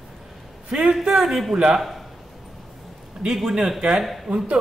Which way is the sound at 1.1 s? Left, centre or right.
Centre.